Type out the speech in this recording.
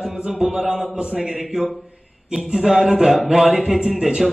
Bunları anlatmasına gerek yok. İktidarı da muhalefetin de.